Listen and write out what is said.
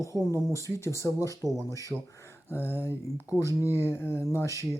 Духовному світі все влаштовано, що кожні наші.